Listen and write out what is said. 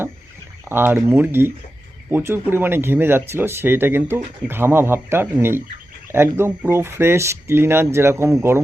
আর মুরগি প্রচুর পরিমাণে ঘেমে যাচ্ছিল, সেইটা কিন্তু ঘামা ভাবটা নেই, একদম পুরো ফ্রেশ ক্লিনার যেরকম গরম।